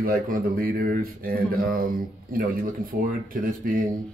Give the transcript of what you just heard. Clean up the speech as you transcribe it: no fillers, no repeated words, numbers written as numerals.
Like one of the leaders, and you know, you're looking forward to this being